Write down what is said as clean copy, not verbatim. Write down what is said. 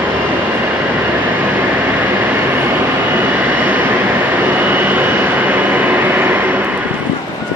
(no speech)